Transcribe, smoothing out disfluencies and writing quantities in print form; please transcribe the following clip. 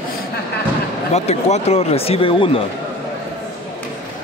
Bate 4, recibe 1.